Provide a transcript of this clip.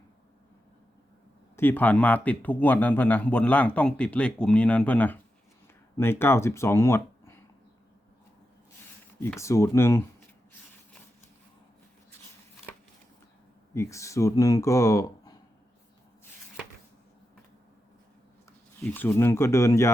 ที่ผ่านมาติดทุกงวดนั้นเพื่อนนะบนล่างต้องติดเลขกลุ่มนี้นั้นเพื่อนนะ ใน 92 งวด อีกสูตรหนึ่ง อีกสูตรหนึ่งก็เดินยาว